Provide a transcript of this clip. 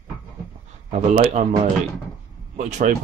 I have a light on my tripod.